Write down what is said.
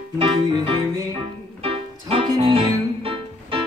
Do you hear me talking to you?